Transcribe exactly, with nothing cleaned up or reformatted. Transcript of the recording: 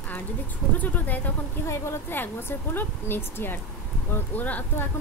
আর যদি ছোটো ছোটো দেয় তখন কী হয় বলো তো, এক বছর পড়লো নেক্সট ইয়ার ওরা তো এখন।